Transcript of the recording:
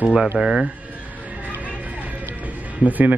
Leather. Missing the